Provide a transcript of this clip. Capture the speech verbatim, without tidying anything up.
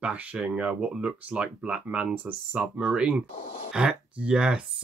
bashing uh, what looks like Black Manta's submarine. Heck yes!